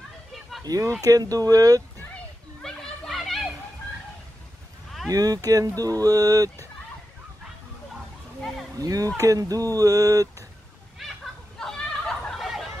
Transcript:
You can do it. You can do it. You can do it.